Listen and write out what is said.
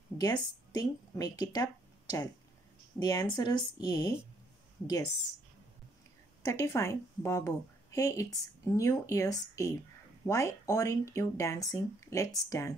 Guess, think, make it up, tell. The answer is A. Guess. 35. Babu. Hey, it's New Year's Eve. Why aren't you dancing? Let's dance.